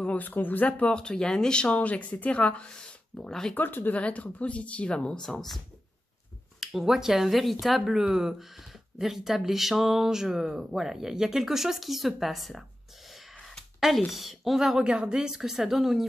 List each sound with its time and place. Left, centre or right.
0.0 s speech: left
0.9 s speech: centre
3.2 s speech: centre
3.5 s speech: left
3.9 s speech: left
6.6 s speech: centre
13.7 s a woman's voice: centre
14.8 s speech: centre